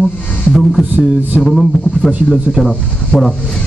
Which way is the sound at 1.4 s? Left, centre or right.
Centre.